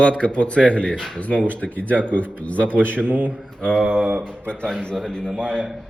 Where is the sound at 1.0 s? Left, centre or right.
Left.